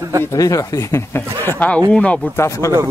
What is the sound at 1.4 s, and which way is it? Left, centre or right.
Speech, centre.